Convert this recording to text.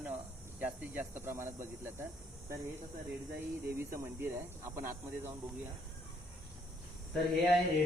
जास्तीत जास्त प्रमाणात बघितलं तर. तर हे कसं रेडजाई देवीचं मंदिर आहे, आपण आतमध्ये जाऊन बघूया. तर हे आहे.